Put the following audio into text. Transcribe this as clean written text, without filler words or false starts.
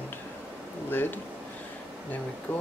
Lid. And then we go